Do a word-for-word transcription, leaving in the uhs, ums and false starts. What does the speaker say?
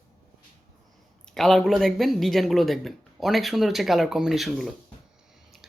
কালারগুলো দেখবেন, ডিজাইনগুলো দেখবেন, অনেক সুন্দর হচ্ছে কালার কম্বিনেশনগুলো।